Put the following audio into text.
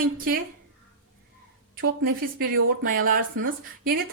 Ki çok nefis bir yoğurt mayalarsınız. Yeni